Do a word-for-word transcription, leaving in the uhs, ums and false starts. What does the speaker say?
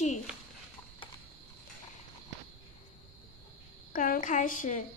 刚开始。